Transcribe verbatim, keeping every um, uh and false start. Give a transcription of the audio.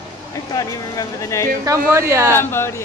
I can't even remember the name. Cambodia. Cambodia.